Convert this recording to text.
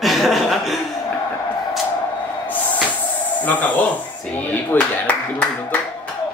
Lo acabó. Sí, pues ya en el último minuto.